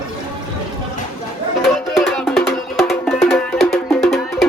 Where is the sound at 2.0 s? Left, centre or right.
Centre.